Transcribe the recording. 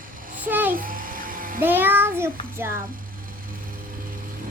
Şey, beyaz yapacağım.